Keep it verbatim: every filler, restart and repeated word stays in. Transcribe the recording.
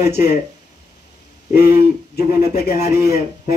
হয়েছে এই যুবনেতাকে হারিয়ে।